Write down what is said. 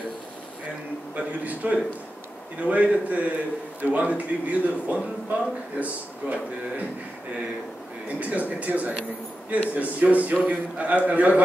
But you destroyed it in a way that the one that lived near the Vondelpark. Yes. God. In Tirza, you mean? Yes, Jürgen.